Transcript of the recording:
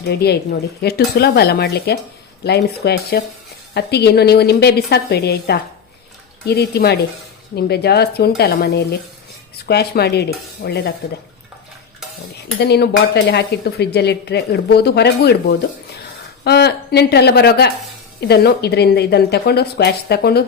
Ready ಆಯ್ತು ನೋಡಿ. ಎಷ್ಟು ಸುಲಭ ಅಲ್ಲ ಮಾಡಲಿಕ್ಕೆ ಲೈಮ್ ಸ್ಕ್ವ್ಯಾಶ್. ಅತ್ತಿಗೆ ಇನ್ನು ನೀವು ನಿಂಬೆ ಬಿಸಾಕಬೇಡಿ ಆಯಿತಾ? ಈ ರೀತಿ ಮಾಡಿ. ನಿಂಬೆ ಜಾಸ್ತಿ ಉಂಟಲ್ಲ ಮನೆಯಲ್ಲಿ, ಸ್ಕ್ವ್ಯಾಶ್ ಮಾಡಿ ಇಡಿ, ಒಳ್ಳೆಯದಾಗ್ತದೆ ನೋಡಿ. ಇದನ್ನಿನ್ನು ಬಾಟ್ಲಲ್ಲಿ ಹಾಕಿಟ್ಟು ಫ್ರಿಜ್ಜಲ್ಲಿ ಇಟ್ಟರೆ ಇಡ್ಬೋದು, ಹೊರಗೂ ಇಡ್ಬೋದು. ನೆಂಟರೆಲ್ಲ ಬರುವಾಗ ಇದನ್ನು ಇದರಿಂದ ಇದನ್ನು ತಗೊಂಡು ಸ್ಕ್ವ್ಯಾಶ್ ತಗೊಂಡು.